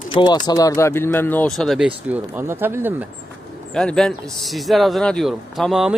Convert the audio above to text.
Çoğalsalar da bilmem ne olsa da besliyorum. Anlatabildim mi? Yani ben sizler adına diyorum. Tamamı.